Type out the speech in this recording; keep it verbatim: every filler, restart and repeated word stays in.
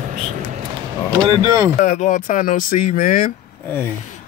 What it do? Uh, long time no see, man. Hey.